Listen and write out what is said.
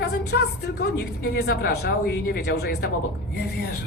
Razem czas, tylko nikt mnie nie zapraszał i nie wiedział, że jestem obok. Nie wierzę.